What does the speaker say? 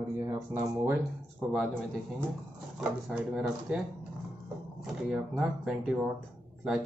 और ये है अपना मोबाइल, इसको बाद में देखेंगे, इसको भी साइड में रखते हैं। और ये अपना 20 watt flash.